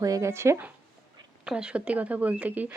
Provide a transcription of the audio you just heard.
হয়ে গেছে। আর সত্যি কথা বলতে কি,